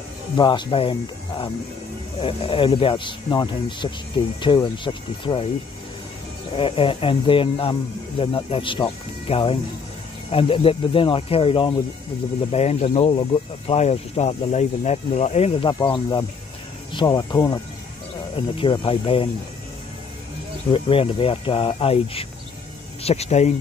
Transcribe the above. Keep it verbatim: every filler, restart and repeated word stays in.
Brass band um, in about nineteen sixty-two and sixty-three, and, and then um, then that, that stopped going. And th- but then I carried on with, with, the, with the band, and all the good players started to leave and that, and I ended up on um, solid cornet in the Curepe band round about uh, age sixteen.